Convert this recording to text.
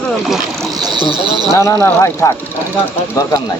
না না না ভাই, থাক, দরকার নাই।